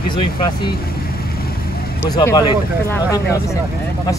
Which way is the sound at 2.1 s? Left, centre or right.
Centre.